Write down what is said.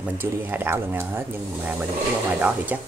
Mình chưa đi hải đảo lần nào hết, nhưng mà mình nghĩ ở ngoài đó thì chắc.